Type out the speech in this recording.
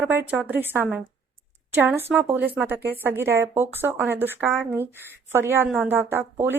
ચૌધરી સામે ચાણસ્મા પોલીસ મથકે સગીરાએ પોક્સો અને દુષ્કાળની ફરિયાદ નોંધાવતા પોલીસ.